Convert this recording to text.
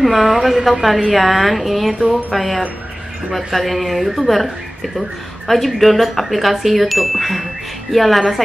Mau kasih tahu kalian, ini tuh kayak buat kalian yang YouTuber gitu, wajib download aplikasi YouTube. Iyalah, masa.